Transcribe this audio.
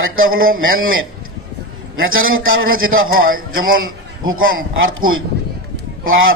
আরেকটা হলো man-made. Natural কারণে যেটা হয়, যেমন ভূকম্প, আর্থকুইক, ফ্লাড।